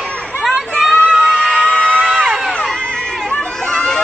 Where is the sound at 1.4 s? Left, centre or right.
Centre.